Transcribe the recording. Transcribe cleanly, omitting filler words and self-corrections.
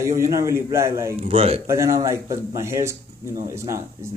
Yo, you're not really black, like. Right. But then I'm like, but my hair's, you know, it's not.